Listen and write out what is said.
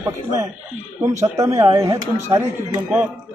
वक्त में तुम सत्ता में आए हैं, तुम सारी चीज़ों को।